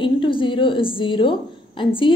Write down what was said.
Into 0 is 0 and 0.